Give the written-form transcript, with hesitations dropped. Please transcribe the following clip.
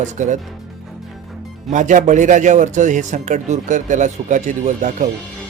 करत माझ्या बळीराजावरचं हे संकट दूर कर, त्याला सुखाचे दिवस दाखव.